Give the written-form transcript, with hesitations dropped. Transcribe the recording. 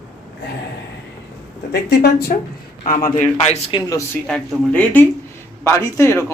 তো দেখতেই পাচ্ছ আমাদের আইসক্রিম লস্যি একদম রেডি। বাড়িতে এরকম।